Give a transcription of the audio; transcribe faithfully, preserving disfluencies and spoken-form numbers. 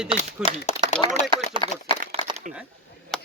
খুশি, অনেক পরিশ্রম করছে। হ্যাঁ।